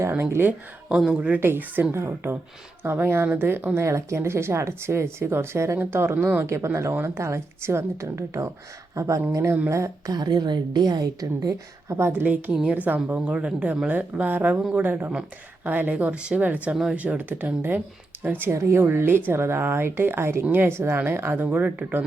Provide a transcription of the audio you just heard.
ആണെങ്കിൽ ഒന്നും കൂടി ടേസ്റ്റ് ഉണ്ടാവും കേട്ടോ. അപ്പോൾ ഞാനത് ഒന്ന് ഇളക്കിയതിന്റെ ശേഷം അടച്ച് വെച്ച് കുറച്ച് നേരം അങ്ങ് തുറന്ന് നോക്കിയപ്പോൾ നല്ലോണം തിളച്ച് വന്നിട്ടുണ്ട് കേട്ടോ. അപ്പോൾ അങ്ങനെ നമ്മളെ കറി റെഡി ആയിട്ടുണ്ട്. അപ്പോൾ അതിലേക്ക് ഇനിയൊരു സംഭവം കൂടെ ഉണ്ട്, നമ്മൾ വറവും കൂടെ ഇടണം. അതിലേക്ക് കുറച്ച് വെളിച്ചെണ്ണ ഒഴിച്ച് കൊടുത്തിട്ടുണ്ട്. ചെറിയ ഉള്ളി ചെറുതായിട്ട് അരിഞ്ഞ് വെച്ചതാണ്, അതും കൂടെ ഇട്ടിട്ടൊന്ന്.